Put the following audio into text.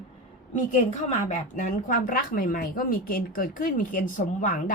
มีเกณฑ์เข้ามาแบบนั้น ความรักใหม่ ๆ ก็มีเกณฑ์เกิดขึ้น มีเกณฑ์สมหวัง